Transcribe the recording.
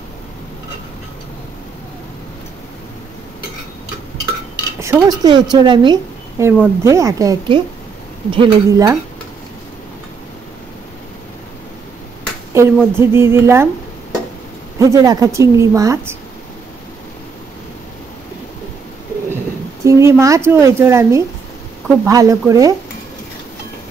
সমস্ত এঁচোড় আমি এর মধ্যে একে একে ঢেলে দিলাম। এর মধ্যে দিয়ে দিলাম ভেজে রাখা চিংড়ি মাছ। চিংড়ি মাছ ও এঁচোড় আমি খুব ভালো করে।